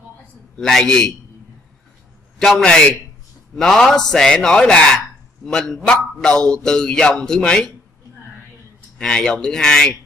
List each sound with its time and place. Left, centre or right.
0.6 s a man's voice: centre
2.3 s a man's voice: centre
8.9 s a man's voice: centre